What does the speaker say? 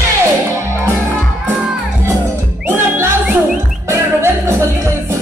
Un aplauso para Roberto Colina y su